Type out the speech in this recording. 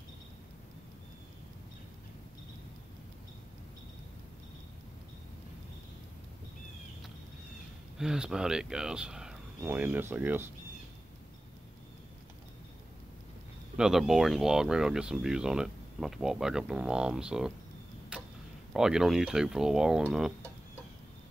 That's about it, guys. I'm gonna end this, I guess. Another boring vlog. Maybe I'll get some views on it. I'm about to walk back up to my mom, so probably get on YouTube for a little while and